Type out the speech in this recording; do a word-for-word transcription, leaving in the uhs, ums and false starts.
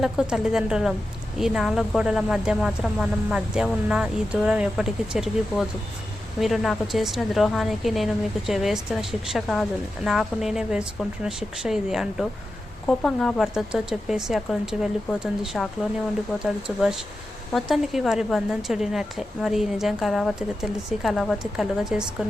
పిల్లలకు తల్లిదండ్రులం. ఈ నాలుగు గోడల మధ్య మాత్రం మన మధ్య ఉన్న ఈ దూరం ఎప్పటికీ చెరిగిపోదు. మీరు నాకు చేసిన ద్రోహానికి నేను మీకు వేస్తున్న శిక్ష కాదు, నాకు నేనే వేసుకుంటున్న శిక్ష ఇది అంటూ కోపంగా భర్తతో చెప్పేసి అక్కడి నుంచి వెళ్ళిపోతుంది. షాక్లోనే ఉండిపోతాడు సుభాష్. మొత్తానికి వారి బంధం చెడినట్లే. మరి ఈ నిజం కళావతికి తెలిసి కళావతి కలుగ చేసుకుని.